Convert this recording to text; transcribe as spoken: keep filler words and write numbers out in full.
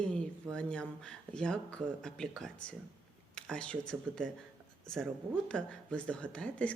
Як аплікацію. А що це буде за робота, ви здогадаєтесь.